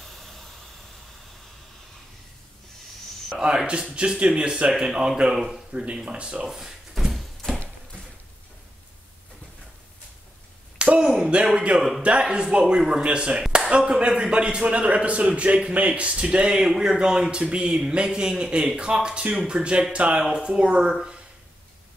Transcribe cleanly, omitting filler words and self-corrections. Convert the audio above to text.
Alright, just give me a second. I'll go redeem myself. Boom! There we go. That is what we were missing. Welcome everybody to another episode of Jake Makes. Today we are going to be making a cock tube projectile for